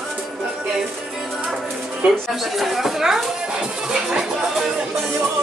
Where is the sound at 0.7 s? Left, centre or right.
Centre.